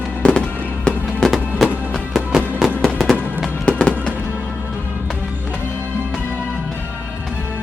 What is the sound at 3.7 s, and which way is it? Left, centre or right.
Music, left.